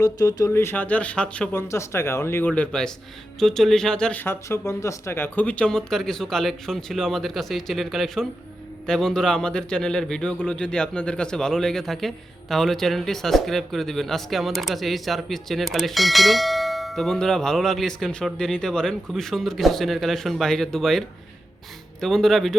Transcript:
44,750 টাকা অনলি গোল্ডের প্রাইস 44,750 টাকা। খুবই চমৎকার কিছু কালেকশন ছিল আমাদের কাছে এই চেনের কালেকশন। তাই বন্ধুরা, আমাদের চ্যানেলের ভিডিওগুলো যদি আপনাদের কাছে ভালো লেগে থাকে তাহলে চ্যানেলটি সাবস্ক্রাইব করে দিবেন। আজকে আমাদের কাছে এই 4 পিস চেনের কালেকশন ছিল। তো বন্ধুরা, ভালো লাগলে স্ক্রিনশট দিয়ে নিতে পারেন। খুবই সুন্দর কিছু চেনের কালেকশন বাইরের দুবাইয়ের। তো বন্ধুরা, ভিডিও।